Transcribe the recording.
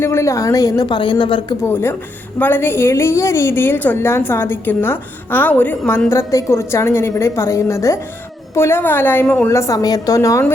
ാണ് എന്ന് പറയുന്നവർക്ക് പോലും വളരെ എളിയ രീതിയിൽ ചൊല്ലാൻ സാധിക്കുന്ന ആ ഒരു മന്ത്രത്തെക്കുറിച്ചാണ് ഞാനിവിടെ പറയുന്നത്. പുലവാലായ്മ ഉള്ള സമയത്തോ നോൺ